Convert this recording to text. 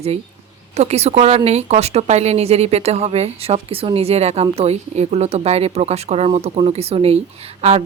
তো কিছু করার নেই, কষ্ট পাইলে নিজেরই পেতে হবে, সব কিছু নিজের একান্তই, এগুলো তো বাইরে প্রকাশ করার মতো কোনো কিছু নেই। আর।